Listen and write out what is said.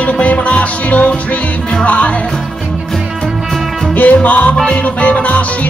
Little baby, now she don't treat me right. Yeah, mama, little baby, now she